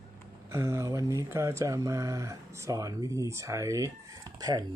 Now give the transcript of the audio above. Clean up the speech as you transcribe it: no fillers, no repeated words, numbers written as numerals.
วันนี้ก็จะมาสอนวิธีใช้แผ่น